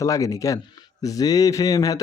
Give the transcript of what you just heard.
লাগেনি কেন? যে ফেম।